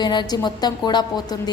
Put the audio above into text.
Energy మొత్తం కూడా పోతుంది.